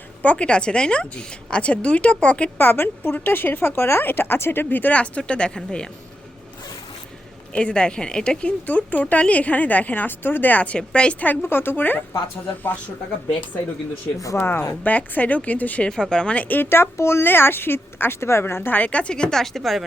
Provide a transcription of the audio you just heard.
Pocket আছে, তাই না? জি। আচ্ছা, দুইটা পকেট পাবেন, পুরোটা শেরফা করা এটা। আচ্ছা, এটা ভিতরে আস্তরটা দেখান ভাইয়া। এই যে দেখেন, এটা কিন্তু টোটালি এখানে দেখেন আস্তর দেয়া আছে। প্রাইস থাকবে কত করে? 5500 টাকা। ব্যাক সাইডও কিন্তু শেরফা করা। ওয়াও, ব্যাক সাইডেও কিন্তু শেরফা করা। মানে এটা পরলে আর শীত আসতে পারবে না, ধারে কাছে কিন্তু আসতে পারবে।